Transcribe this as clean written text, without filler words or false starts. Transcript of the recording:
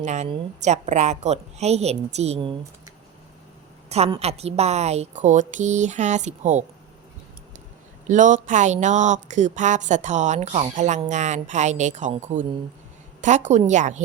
นั้นจะปรากฏให้เห็นจริง คำอธิบายโค้ดที่ 56 โลกภายนอกคือภาพสะท้อนของพลังงานภายในของคุณ ถ้าคุณอยาก